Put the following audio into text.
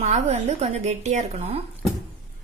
மாவு வந்து கொஞ்சம் கெட்டியாக இருக்கணும்.